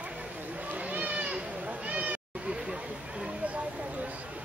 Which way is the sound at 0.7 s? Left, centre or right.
Right.